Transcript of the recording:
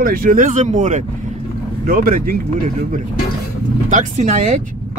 Vole, železem more. Dobre, dík bude, dobre. Tak si najeď.